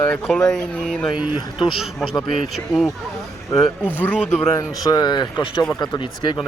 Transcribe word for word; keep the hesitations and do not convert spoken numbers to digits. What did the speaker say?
Kolejni, no i tuż można powiedzieć u, u wrót wręcz kościoła katolickiego.